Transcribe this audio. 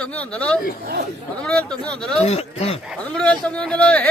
900, 13,900, 13,900.